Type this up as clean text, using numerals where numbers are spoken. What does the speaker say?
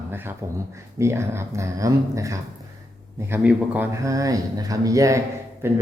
นะครับผมมีอ่างอาบน้ำนะครับ นี่ครับมีอุปกรณ์ให้นะครับ มีแยกเป็น